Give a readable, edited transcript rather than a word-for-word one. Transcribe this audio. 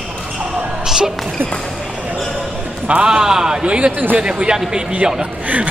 啊，有一个正确的回家你可以比较了。